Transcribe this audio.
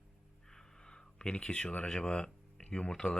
Beni kesiyorlar acaba yumurtalar.